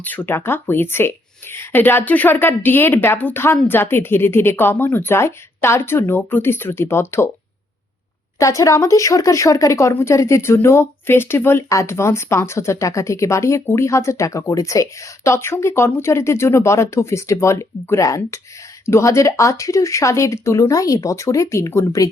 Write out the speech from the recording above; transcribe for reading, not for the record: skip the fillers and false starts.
টাকা হয়েছে। রাজ্য সরকার ডিএর ব্যবধান যাতে ধীরে ধীরে কমানো যায়, তার জন্য প্রতিশ্রুতিবদ্ধ। তাছাড়া আমাদের সরকার সরকারি কর্মচারীদের জন্য ফেস্টিভ্যাল অ্যাডভান্স 5,000 টাকা থেকে বাড়িয়ে 20,000 টাকা করেছে। তৎসঙ্গে কর্মচারীদের জন্য বরাদ্দ ফেস্টিভ্যাল গ্রান্ট 2018 সালের তুলনায় এবছরে তিনগুণ বৃদ্ধি।